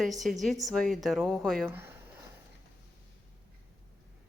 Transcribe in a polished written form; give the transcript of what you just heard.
Ідіть своєю дорогою.